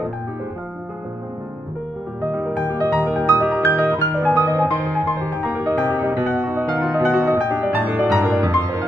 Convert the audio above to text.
(no speech)